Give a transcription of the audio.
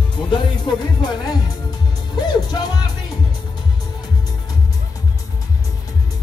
Un darīt, ko grib, vai ne? Čau, Mārtiņ!